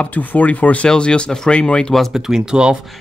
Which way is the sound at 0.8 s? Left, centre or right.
Left.